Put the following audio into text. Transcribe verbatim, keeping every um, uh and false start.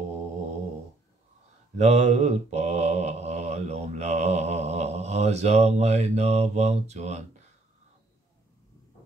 Lalpa lawm la a zahngaihna vang chuan.